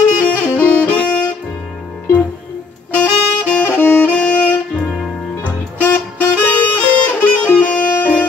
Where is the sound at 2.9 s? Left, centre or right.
Left.